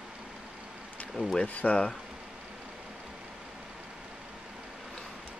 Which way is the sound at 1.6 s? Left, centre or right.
Left.